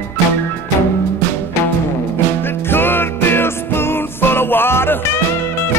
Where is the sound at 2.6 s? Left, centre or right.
Left.